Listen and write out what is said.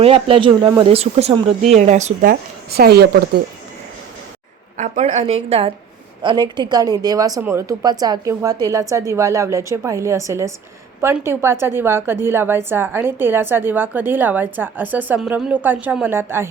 आपल्या जीवनामध्ये सुखसमृद्धी येण्यासुद्धा सहाय्य पडते. आपण अनेकदा अनेक ठिकाणी देवासमोर तुपाचा किंवा तेलाचा दिवा लावल्याचे पाहिले असेलच. पण तुपाचा दिवा कधी लावायचा आणि तेलाचा दिवा कधी लावायचा असं संभ्रम लोकांच्या मनात आहे.